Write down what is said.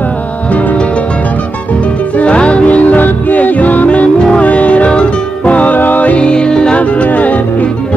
Sabiendo que yo me muero por oírla repicar.